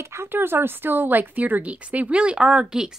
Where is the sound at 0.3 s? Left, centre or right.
Right.